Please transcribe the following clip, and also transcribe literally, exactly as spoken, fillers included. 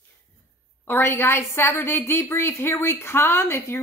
Alrighty, guys, Saturday debrief. Here we come. If you're